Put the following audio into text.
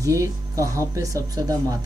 ये कहाँ पे सबसे ज़्यादा मात्रा।